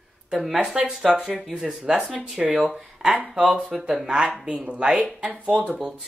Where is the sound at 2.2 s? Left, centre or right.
Right.